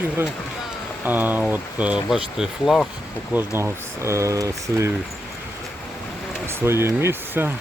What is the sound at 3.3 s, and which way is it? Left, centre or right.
Speech, right.